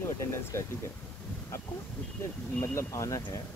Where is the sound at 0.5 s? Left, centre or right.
Left.